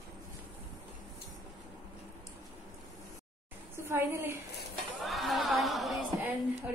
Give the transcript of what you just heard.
So finally, my pani puris and.